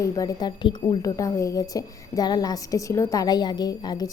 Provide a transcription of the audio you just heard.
এইবারে তার ঠিক উল্টোটা হয়ে গেছে, যারা লাস্টে ছিল তারাই আগে আগে।